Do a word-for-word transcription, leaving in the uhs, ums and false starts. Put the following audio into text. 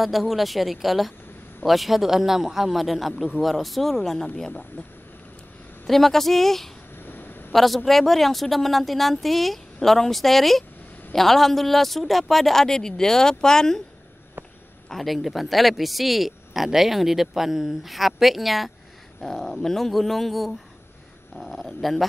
Wahdahu la syarikalah wa asyhadu anna Muhammadan abduhu wa rasuluhu la nabiyya ba'dah. Terima kasih para subscriber yang sudah menanti-nanti Lorong Misteri, yang alhamdulillah sudah pada ada di depan, ada yang di depan televisi, ada yang di depan H P-nya menunggu-nunggu, dan bahkan